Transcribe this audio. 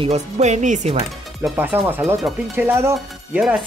Amigos, buenísima. Lo pasamos al otro pinche lado. Y ahora sí.